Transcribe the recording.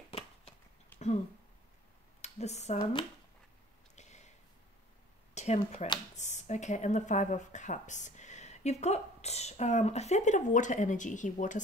The Sun, Temperance, okay, and the Five of Cups. You've got a fair bit of water energy here, water.